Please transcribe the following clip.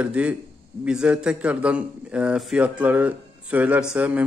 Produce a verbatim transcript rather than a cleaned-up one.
Bize tekrardan e, fiyatları söylerse memnun.